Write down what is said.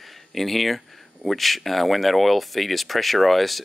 in here, which when that oil feed is pressurized,